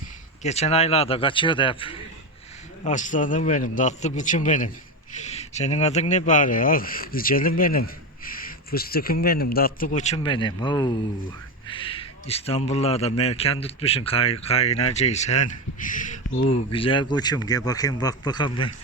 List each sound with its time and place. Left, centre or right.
0.4 s a man's voice: centre